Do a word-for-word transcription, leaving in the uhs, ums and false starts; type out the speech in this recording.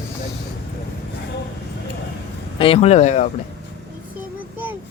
અહીંયા શું લેવા આવ્યા આપણે?